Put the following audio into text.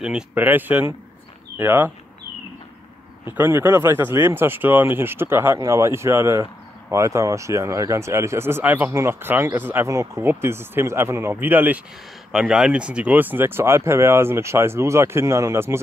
Ihr nicht brechen. Ja. Wir können ja vielleicht das Leben zerstören, mich in Stücke hacken, aber ich werde weiter marschieren, weil ganz ehrlich, es ist einfach nur noch krank, es ist einfach nur korrupt, dieses System ist einfach nur noch widerlich. Beim Geheimdienst sind die größten Sexualperversen mit scheiß Loser-Kindern und das muss